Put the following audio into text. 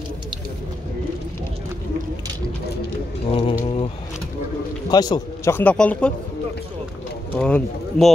Кайсыл? Жакындап калдыкпы? Могу.